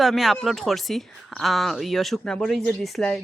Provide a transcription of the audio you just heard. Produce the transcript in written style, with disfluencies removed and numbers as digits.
আমি আপলোড করছি, ইয়ে শুকনা বড়ই যে দিসলাই।